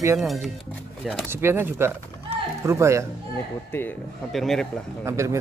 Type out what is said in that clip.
Spionnya Ji. Ya. Spionnya juga berubah ya. Ini putih, hampir mirip lah. Hampir mirip.